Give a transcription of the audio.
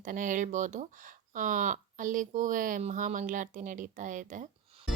ಅಂತಲೇ ಹೇಳ್ಬೋದು. ಅಲ್ಲಿಗೂ ಮಹಾಮಂಗಳಾರತಿ ನಡೀತಾ ಇದೆ.